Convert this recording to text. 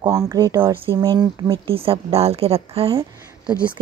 Concrete और cement मिट्टी सब डाल के रखा है। तो जिसके।